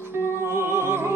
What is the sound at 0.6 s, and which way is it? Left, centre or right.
Music, right.